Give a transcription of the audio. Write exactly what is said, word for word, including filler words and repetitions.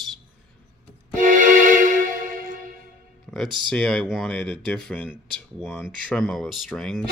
Let's say I wanted a different one, tremolo strings.